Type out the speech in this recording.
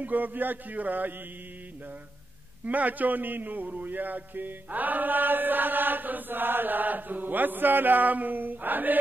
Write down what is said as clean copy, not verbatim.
Vya kiraina, macho ni nuru yake. Allah salatu salatu wasalamu.